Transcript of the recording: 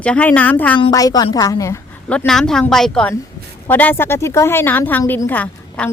จะให้น้ำทางใบก่อนค่ะ เนี่ยรดน้ำทางใบก่อน พอได้สักอาทิตย์ก็ให้น้ำทางดินค่ะ ทาง